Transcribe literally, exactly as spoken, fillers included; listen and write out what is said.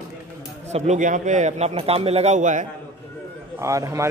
सब लोग यहाँ पे अपना अपना काम में लगा हुआ है। और हमारे।